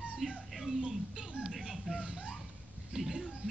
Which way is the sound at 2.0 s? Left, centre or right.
Right.